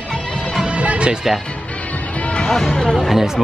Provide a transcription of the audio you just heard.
So it's there. And there's more.